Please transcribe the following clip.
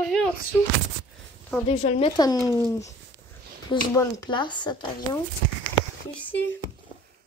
Vu en dessous. Attendez, je vais le mettre à une plus bonne place, cet avion. Ici.